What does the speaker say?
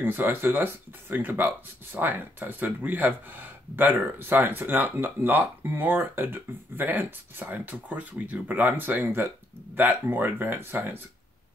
So I said, let's think about science. I said, we have better science. Now, not more advanced science, of course we do, but I'm saying that that more advanced science